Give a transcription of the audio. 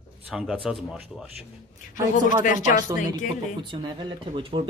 ցանկացած մարդու առջև։ Ժողովուրդ, վերջացնենք էլի։ Փոփոխություն եղել է, թե ոչ, որ։